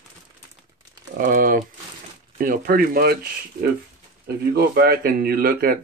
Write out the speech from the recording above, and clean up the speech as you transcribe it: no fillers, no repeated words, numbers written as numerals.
You know, pretty much if you go back and you look at